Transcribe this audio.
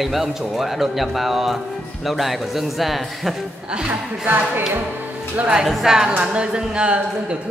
Mình và ông chủ đã đột nhập vào lâu đài của Dương gia. Thực ra thì lâu đài Dương gia là nơi Dương Tiểu Thư.